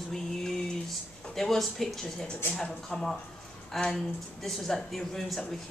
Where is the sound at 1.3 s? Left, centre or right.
Centre.